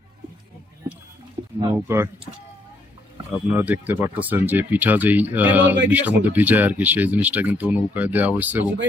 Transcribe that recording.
নৌকায় আপনারা দেখতে পারতেছেন যে পিঠা যেই জিনিসটার মধ্যে ভিজায় আর কি, সেই জিনিসটা কিন্তু নৌকায় দেওয়া হয়েছে এবং।